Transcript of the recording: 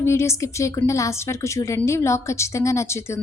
Video skip చేయకుండా last వరకు చూడండి, వ్లాగ్ ఖచ్చితంగా నచ్చుతుంది.